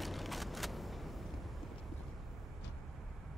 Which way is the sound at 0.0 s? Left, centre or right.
Centre.